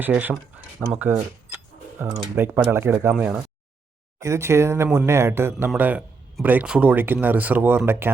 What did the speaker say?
ശേഷം നമുക്ക് brake pad ഇളക്കിയെടുക്കാവുന്നതാണ്. ഇത് ചെയ്യുന്നതിന് മുന്നേ ആയിട്ട് നമ്മുടെ ബ്രേക്ക് ഫ്ലൂയിഡ് ഒഴിക്കുന്ന റിസർവോയറിന്റെ.